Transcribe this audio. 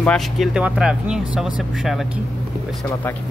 Embaixo aqui ele tem uma travinha, só você puxar ela aqui. Ver se ela tá aqui.